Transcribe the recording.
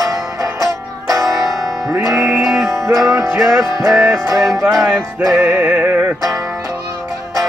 Please don't just pass them by and stare.